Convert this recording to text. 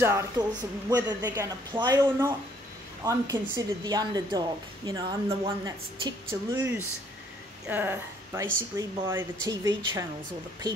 Articles and whether they're going to play or not. I'm considered the underdog. You know, I'm the one that's tipped to lose, basically by the TV channels or the people.